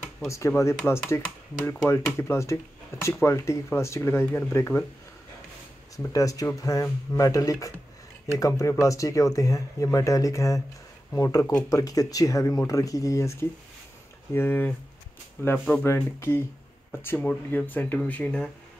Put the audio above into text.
उसके बाद ये plastic, build quality की प्लास्टिक, अच्छी क्वालिटी की प्लास्टिक लगाई गई है, अनब्रेकेबल। इसमें टेस्ट ट्यूब हैं, मेटेलिक, ये कंपनी प्लास्टिक के होते हैं, ये मेटेलिक है। मोटर कॉपर की अच्छी हैवी मोटर की गई है इसकी। ये लैपटॉप ब्रांड की अच्छी मोटर, ये साइंटिफिक मशीन है।